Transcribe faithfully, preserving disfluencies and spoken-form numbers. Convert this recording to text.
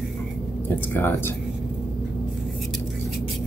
It's got